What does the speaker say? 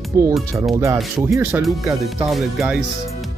Ports and all that. So here's a look at the tablet, guys.